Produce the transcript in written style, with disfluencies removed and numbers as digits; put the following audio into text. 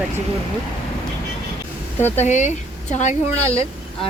भरपूर. तर आता हे चहा घेऊन आलेत.